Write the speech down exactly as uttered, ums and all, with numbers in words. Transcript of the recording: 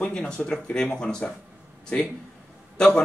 Que nosotros queremos conocer, ¿sí? Todos.